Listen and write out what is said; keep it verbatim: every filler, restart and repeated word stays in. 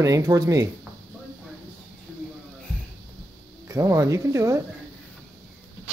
And aim towards me. Come on, you can do it.